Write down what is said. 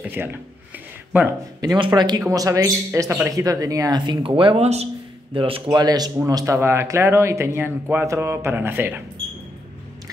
Especial. Bueno, venimos por aquí, como sabéis, esta parejita tenía 5 huevos, de los cuales uno estaba claro y tenían 4 para nacer.